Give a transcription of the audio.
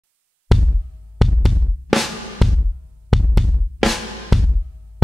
(no speech)